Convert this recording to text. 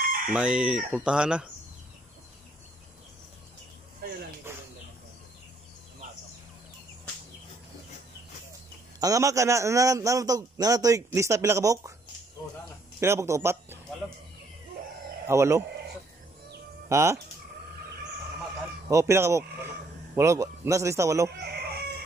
May pultahan na. Ang ama ka na lista pila ka buok? Pila ka buok to, upat? Walo. Ah, walo. Ha? Oh, pila ka buok? Walo, nasa lista walo.